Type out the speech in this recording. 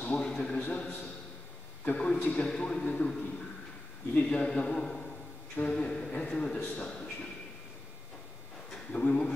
Может оказаться такой тяготой для других или для одного человека. Этого достаточно. Но мы можем.